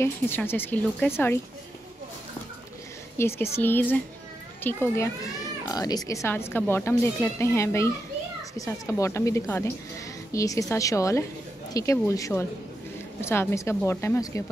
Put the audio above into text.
इस तरह से इसकी लुक है साड़ी। ये इसके स्लीव्स हैं, ठीक हो गया। और इसके साथ इसका बॉटम देख लेते हैं भाई, इसके साथ इसका बॉटम भी दिखा दें। ये इसके साथ शॉल है, ठीक है, वूल शॉल, और साथ में इसका बॉटम है, उसके ऊपर।